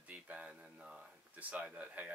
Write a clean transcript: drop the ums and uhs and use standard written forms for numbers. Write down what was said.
Deep end and decide that, hey,